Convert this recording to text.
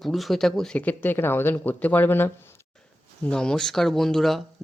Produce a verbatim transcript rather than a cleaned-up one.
পুরুষ হয়ে থাকো, সেক্ষেত্রে এখানে আবেদন করতে পারবে না। নমস্কার বন্ধুরা।